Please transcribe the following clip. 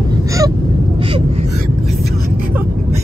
Sacco.